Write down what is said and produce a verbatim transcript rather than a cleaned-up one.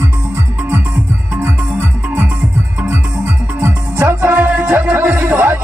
Chhatra Chhatrapati Shivaji.